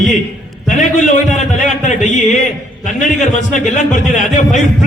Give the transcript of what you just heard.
ತಲೆಗುಲ್ಲ ಹೋಯ್ತಾರೆ, ತಲೆಗೆ ಹಾಕ್ತಾರೆ ಡೈ. ಕನ್ನಡಿಗರ ಮನಸ್ಸನ್ನ ಗೆಲ್ಲಕ್ ಬರ್ತಿದೆ ಅದೇ ಫೈರ್.